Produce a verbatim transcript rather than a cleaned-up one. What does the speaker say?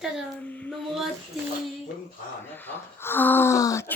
짜잔, 넘어갔지. 그럼 다 아니야 다? 아.